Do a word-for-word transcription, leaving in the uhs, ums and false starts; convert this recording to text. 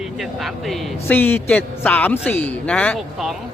เจ็ดสามสี่ สี่เจ็ดสามสี่ นะฮะ หกสอง